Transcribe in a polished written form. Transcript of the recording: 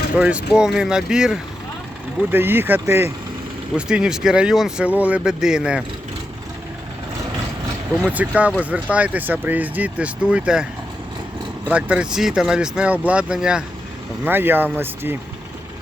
Тобто повний набір буде їхати у Устинівський район, село Лебедине. Кому цікаво, звертайтеся, приїздіть, тестуйте. Тракторці та навісне обладнання в наявності.